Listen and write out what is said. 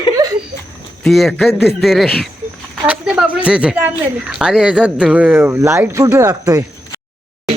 ती एकच दिसते रे. असं ते बाबडू छे, छे. जाम झाले. अरे, ह्याच्यात लाईट कुठे लागतोय?